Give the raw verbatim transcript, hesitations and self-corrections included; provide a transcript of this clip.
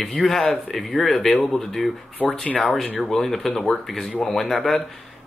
If you have, if you're available to do fourteen hours and you're willing to put in the work because you wanna win that bad,